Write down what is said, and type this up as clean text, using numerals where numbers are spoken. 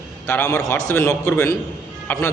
তারা আমার হোয়াটসঅ্যাপে নক করবেন। আপনার।